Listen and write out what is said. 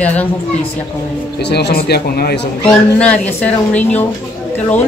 Hagan justicia con él. Ese no se metía con nadie. Con nadie, ese era un niño que lo único